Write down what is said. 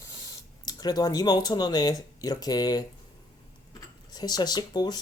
그래도 한 25,000원에 이렇게 3샷씩 뽑을 수.